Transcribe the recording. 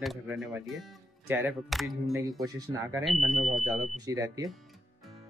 घर रहने वाली है। चेहरे पर खुशी ढूंढने की कोशिश ना करें, मन में बहुत ज़्यादा खुशी रहती है।